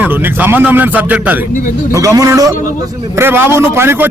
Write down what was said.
నీకు సంబంధం లేని సబ్జెక్ట్ అది. నువ్వు గమ్మునుండు. రే బాబు, నువ్వు పనికి.